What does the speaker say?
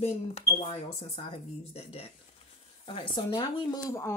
Been a while since I have used that deck. Okay, so now we move on.